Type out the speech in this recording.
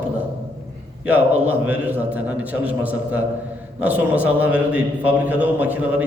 Ya Allah verir zaten, hani çalışmasak da nasıl olmasa Allah verir deyip fabrikada o makineleri.